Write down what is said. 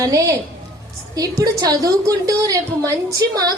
ఇప్పుడు చదువుకుంటూ రేపు మంచి మార్క్స్.